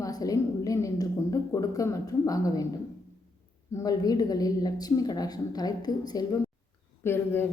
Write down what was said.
வாசலின் உள்ளே நின்று கொண்டு கொடுக்க மற்றும் வாங்க வேண்டும். உங்கள் வீடுகளில் லட்சுமி கடாட்சம் தழைத்து செல்வம் பெருக.